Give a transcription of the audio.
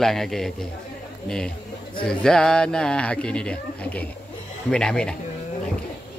Okey. Ni Suzana. Okey, ni dia. Okey. Ambil dah, ambil dah. Okey.